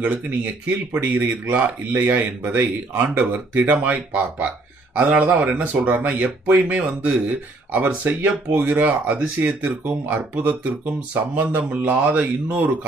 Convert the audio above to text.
நீங்க கீழ்ப்படுகிறீர்களா இல்லையா என்பதை ஆண்டவர் திடமாய் பார்ப்பார். அதனாலதான் அவர் என்ன சொல்றாருன்னா, எப்பயுமே அவர் செய்ய போகிற அதிசயத்திற்கும் அற்புதத்திற்கும் சம்பந்தம் இல்லாத இன்னொரு